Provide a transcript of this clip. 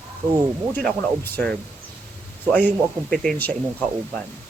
So, mo jud ako na-observe. So ayaw mo ang kompetensya imong kauban.